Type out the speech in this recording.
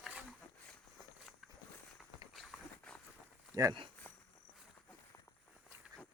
Yan.